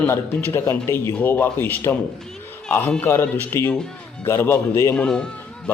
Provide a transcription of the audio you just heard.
నర్పించుట కంటే యెహోవాకు ఇష్టము. అహంకార దృష్టియు గర్వ హృదయమును.